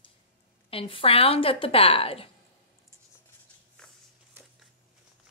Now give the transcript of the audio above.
And frowned at the bad.